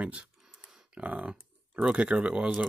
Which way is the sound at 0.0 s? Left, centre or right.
Centre.